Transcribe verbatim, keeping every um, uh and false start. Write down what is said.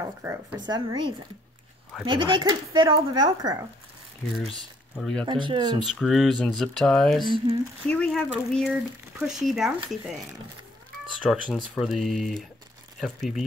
Velcro for some reason. Maybe they couldn't fit all the Velcro. Here's, what do we got there? Bunch of- Some screws and zip ties. Mm-hmm. Here we have a weird pushy bouncy thing. Instructions for the F P V.